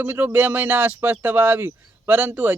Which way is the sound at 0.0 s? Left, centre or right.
Right.